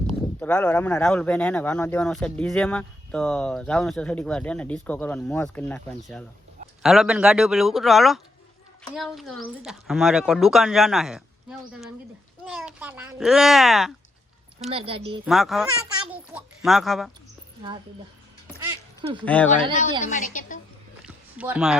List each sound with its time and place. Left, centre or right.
0.3 s speech: centre
14.7 s a woman's voice: centre
15.2 s speech: centre
19.2 s speech: centre
19.7 s a woman's voice: left
21.3 s speech: centre